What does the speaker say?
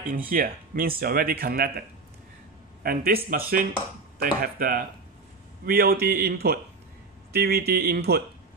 In here means you're already connected. And this machine, they have the VOD input, DVD input.